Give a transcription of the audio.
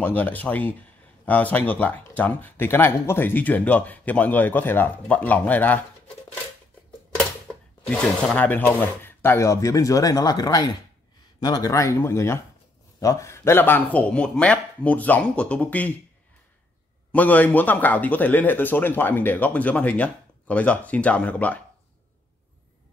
Mọi người lại xoay ngược lại chắn. Thì cái này cũng có thể di chuyển được, thì mọi người có thể là vặn lỏng này ra, di chuyển sang hai bên hông này. Tại vì ở phía bên dưới đây nó là cái ray này, nó là cái ray nhé mọi người nhá. Đó, đây là bàn khổ 1 m một gióng của Tobuki. Mọi người muốn tham khảo thì có thể liên hệ tới số điện thoại mình để góc bên dưới màn hình nhé. Còn bây giờ xin chào và hẹn gặp lại.